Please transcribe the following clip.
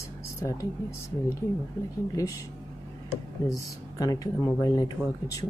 Starting is will give like English. This connect to the mobile network. It shows.